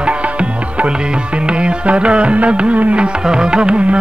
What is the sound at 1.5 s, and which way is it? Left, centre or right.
Music, right.